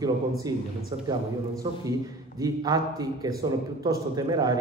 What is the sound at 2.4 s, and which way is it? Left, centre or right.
A man's voice, centre.